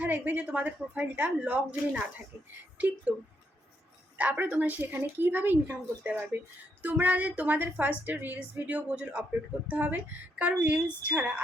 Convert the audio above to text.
রাখবে যে তোমাদের প্রোফাইলটা লক যদি না থাকে, ঠিক তো? তারপরে তোমরা সেখানে কীভাবে ইনকাম করতে পারবে? তোমরা যে তোমাদের ফার্স্টে রিলস ভিডিও প্রচুর আপলোড করতে হবে, কারণ রিলস ছাড়া।